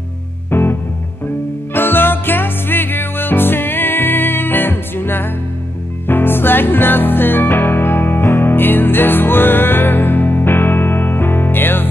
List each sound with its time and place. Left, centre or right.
0.5 s music: left